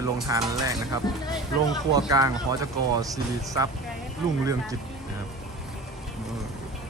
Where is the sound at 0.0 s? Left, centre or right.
Centre.